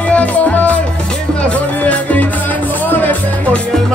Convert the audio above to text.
A tomar, mientras solía gritar, no le temo ni al